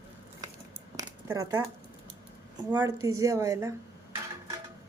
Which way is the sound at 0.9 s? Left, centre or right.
Centre.